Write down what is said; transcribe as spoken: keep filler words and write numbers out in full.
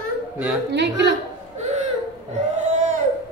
Ya. Ya iki lho.